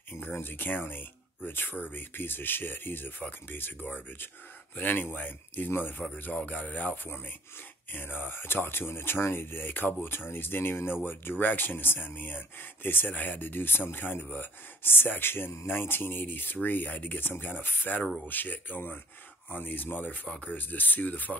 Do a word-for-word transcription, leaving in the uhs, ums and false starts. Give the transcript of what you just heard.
In Guernsey County, Rich Furby, piece of shit. He's a fucking piece of garbage. But anyway, these motherfuckers all got it out for me. And uh, I talked to an attorney today, a couple attorneys, didn't even know what direction to send me in. They said I had to do some kind of a section nineteen eighty-three. I had to get some kind of federal shit going on these motherfuckers to sue the fucking